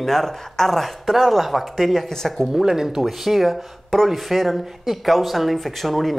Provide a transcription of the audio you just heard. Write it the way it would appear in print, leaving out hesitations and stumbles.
Arrastrar las bacterias que se acumulan en tu vejiga, proliferan y causan la infección urinaria.